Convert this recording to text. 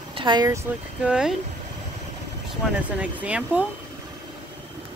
Tires look good. This one is an example.